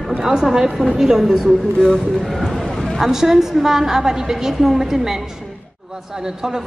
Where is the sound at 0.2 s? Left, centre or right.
Centre.